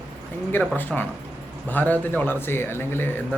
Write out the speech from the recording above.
ഭയങ്കര പ്രശ്നമാണ്. ഭാരതത്തിന്റെ വളർച്ചയെ അല്ലെങ്കിൽ എന്താ.